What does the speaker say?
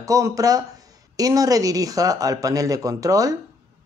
Compra y nos redirija al panel de control.